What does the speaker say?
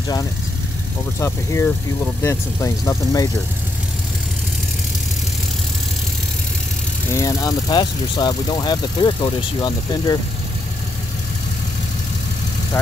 On it over top of here, a few little dents and things, nothing major. And on the passenger side, we don't have the clear coat issue on the fender.